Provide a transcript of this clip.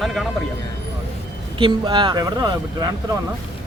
കാണാൻ പറയാം. കിം. എവിടെ ട്രിവാൻഡ്രത്തിന് വന്ന?